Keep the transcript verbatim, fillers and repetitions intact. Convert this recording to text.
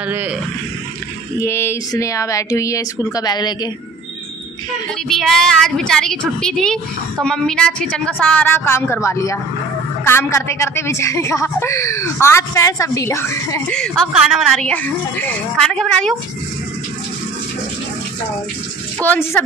और ये इसने यहाँ बैठी हुई है स्कूल का बैग लेके। दीदी है, आज बेचारी की छुट्टी थी तो मम्मी ने आज किचन का सारा काम करवा लिया। काम करते करते बेचारी का हाथ पैर सब ढीले हो गए। अब खाना बना रही है। खाना क्या बना रही हो? कौन सी सब्जी?